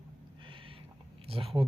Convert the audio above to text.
Заходимо.